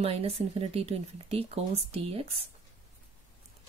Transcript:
Minus infinity to infinity cos dx.